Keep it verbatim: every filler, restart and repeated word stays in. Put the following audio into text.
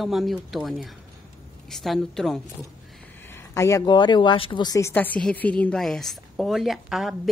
Uma miltônia. Está no tronco. Aí agora eu acho que você está se referindo a esta. Olha a